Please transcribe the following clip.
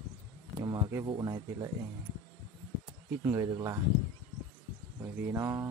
Nhưng mà cái vụ này thì lại ít người được làm, bởi vì nó.